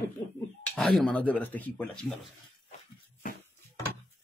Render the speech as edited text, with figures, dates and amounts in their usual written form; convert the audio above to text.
Ay, hermanos, de veras, este hijo de la chingada.